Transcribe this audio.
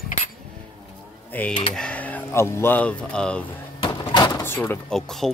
A love of sort of occult.